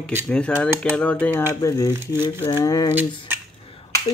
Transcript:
कितने सारे कैरेट है यहाँ पे, देखिए फ्रेंड्स।